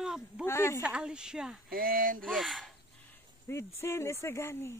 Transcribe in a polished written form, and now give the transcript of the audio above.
Bukid sa Alicia. And yes. With Sen Isagani.